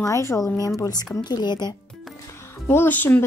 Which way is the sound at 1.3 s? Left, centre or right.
Left.